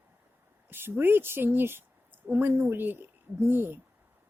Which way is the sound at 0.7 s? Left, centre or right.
Right.